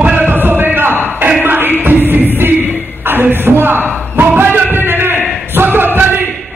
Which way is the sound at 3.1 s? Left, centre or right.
Right.